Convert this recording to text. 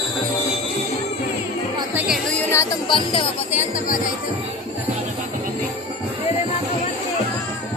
Patay kay luyo na atong banda, mapatayan ta ba ito?